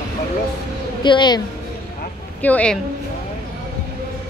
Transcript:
Carlos? QM. Ha? QM.